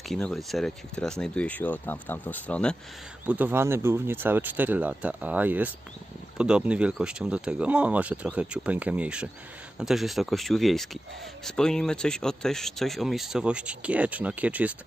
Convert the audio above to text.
Nowej cerkwi, która znajduje się tam, w tamtą stronę, budowany był w niecałe 4 lata, a jest podobny wielkością do tego, no może trochę ciupeńkę mniejszy. No też jest to kościół wiejski. Wspomnijmy też coś o miejscowości Kietrz. No Kietrz jest